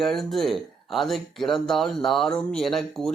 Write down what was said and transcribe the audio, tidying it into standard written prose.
இகழ்ந்து அது கிடந்தால் நாறும் எனக் கூறி.